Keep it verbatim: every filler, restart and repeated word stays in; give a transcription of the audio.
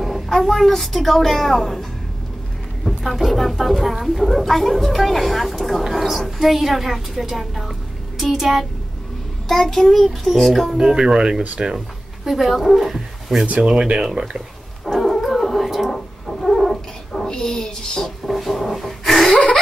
I want us to go down. Bumpity bump bump bump. I think you kind of have to go down. No, you don't have to go down at all. Do you, Dad? Dad, can we please go down? We'll, we'll be writing this down. We will. We it's the only way down, Becca. Oh, God. It is.